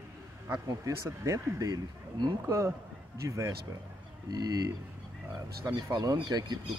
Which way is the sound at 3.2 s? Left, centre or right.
Right.